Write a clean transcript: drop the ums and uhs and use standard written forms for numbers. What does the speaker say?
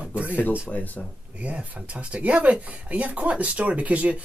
A good fiddle player. So yeah, fantastic. You have quite the story because you.